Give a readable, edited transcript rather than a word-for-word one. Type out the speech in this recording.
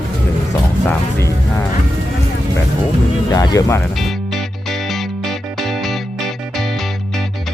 1 2 3 4 5 8โอ้มียาเยอะมากเลยนะ